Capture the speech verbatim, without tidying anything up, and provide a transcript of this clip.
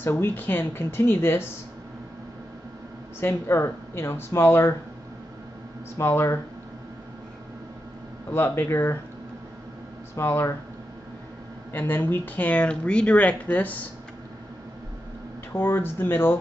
So we can continue this, same, or, you know, smaller, smaller, a lot bigger, smaller, and then we can redirect this towards the middle.